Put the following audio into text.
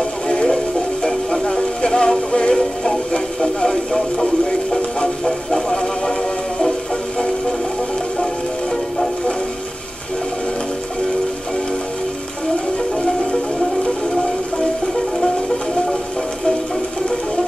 The way, old Santa, get out the way, old Santa, you're too late to come to supper.